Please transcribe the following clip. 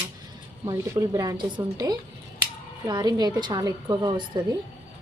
Multiple branches ఉంటే flowering అయితే చాలా ఎక్కువగా వస్తుంది.